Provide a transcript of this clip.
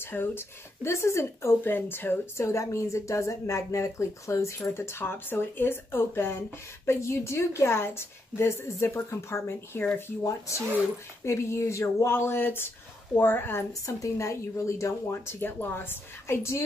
Tote. This is an open tote, so that means it doesn't magnetically close here at the top. So it is open, but you do get this zipper compartment here if you want to maybe use your wallet or something that you really don't want to get lost. I do